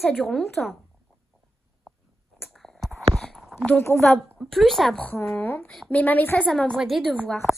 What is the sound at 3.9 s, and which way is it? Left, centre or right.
Speech, left.